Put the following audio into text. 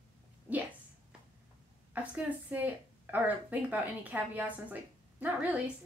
Yes. I was gonna say, or think about any caveats, and I was like, not really.